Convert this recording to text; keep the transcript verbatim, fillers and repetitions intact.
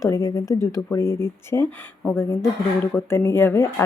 তরিকে কিন্তু জুতো পরিয়ে দিচ্ছে, ওকে কিন্তু ঘুরু ঘুরু করতে নিয়ে যাবে। আর।